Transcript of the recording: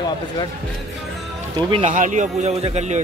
वापस घर। तू भी नहा लियो, पूजा वूजा कर लियो।